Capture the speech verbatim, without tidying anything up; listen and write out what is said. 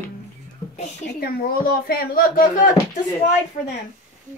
Make them roll off him. Look, look, look. The slide for them.